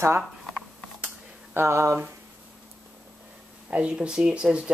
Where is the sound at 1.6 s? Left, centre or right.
Right.